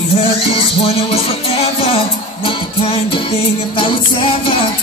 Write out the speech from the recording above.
Her could sworn it was forever. Not the kind of thing if I was ever.